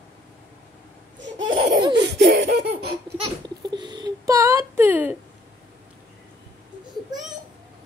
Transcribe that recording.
பார்த்து.